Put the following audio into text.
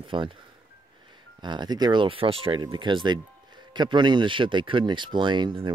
Fun. I think they were a little frustrated because they kept running into shit they couldn't explain, and they